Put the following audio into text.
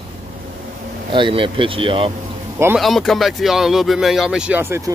I give me a picture, y'all. Well, I'm gonna come back to y'all in a little bit, man. Y'all make sure y'all stay tuned.